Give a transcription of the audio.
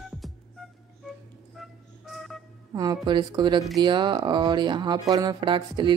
यहाँ पर इसको भी रख दिया। और यहाँ पर मैं फटाक से जल्दी।